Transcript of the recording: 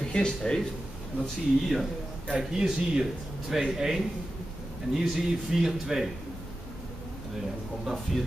Vergist heeft. En dat zie je hier. Kijk, hier zie je 2-1 en hier zie je 4-2. Nee, hoe komt dat 4?